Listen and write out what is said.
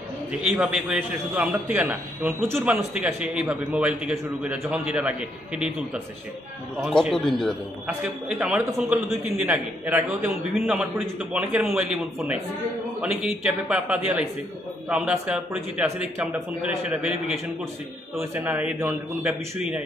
যে এইভাবে করে সে শুধু আমরা থেকে না, এবং প্রচুর মানুষ থেকে সে এইভাবে মোবাইল থেকে শুরু করে যখন যেটা লাগে সেটাই তুলতেছে সে। কতদিন ধরে? আজকে এই তো আমারও তো ফোন করলো 2-3 দিন আগে। এর আগেও তেমন বিভিন্ন আমার পরিচিত অনেকের মোবাইলে এমন ফোন আইছে, অনেকে এই ট্র্যাপে পা দিয়া লাইছে। তো আমরা আজকে পরিচিত আছে দেখে আমরা ফোন করে সেটা ভেরিফিকেশন করছি, তো বলছে না, এই ধরনের কোনো বিষয়ই নাই।